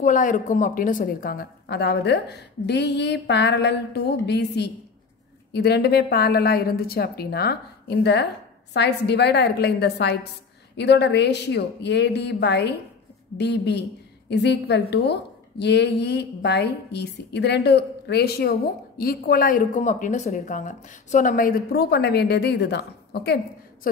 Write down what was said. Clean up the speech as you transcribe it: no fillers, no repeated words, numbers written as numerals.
ஈக்குவலாக இருக்கும் அப்படின்னு சொல்லியிருக்காங்க. அதாவது DE parallel to BC, இது ரெண்டுமே பேரலாக இருந்துச்சு அப்படின்னா இந்த சைட்ஸ் டிவைடாக இருக்குல்ல, இந்த சைட்ஸ் இதோட ratio AD by DB is equal to AE by EC, இது ரெண்டு ரேஷியோவும் ஈக்குவலாக இருக்கும் அப்படின்னு சொல்லியிருக்காங்க. ஸோ நம்ம இது ப்ரூவ் பண்ண வேண்டியது இதுதான். ஓகே. ஸோ.